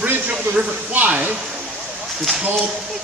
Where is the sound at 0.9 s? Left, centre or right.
Right.